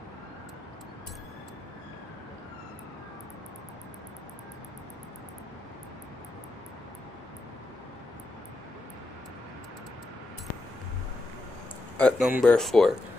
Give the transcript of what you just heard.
At number 4.